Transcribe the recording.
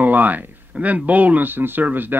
Life. And then boldness in service.